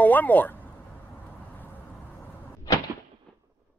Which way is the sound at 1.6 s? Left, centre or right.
Left.